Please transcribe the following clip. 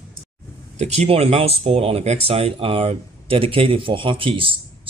The keyboard and mouse port on the backside are dedicated for hotkeys.